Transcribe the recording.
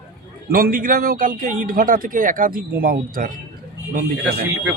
নন্দীগ্রামেও কালকে ইটভাটা থেকে একাধিক বোমা উদ্ধার। নন্দীগ্রামে। শিল্পে।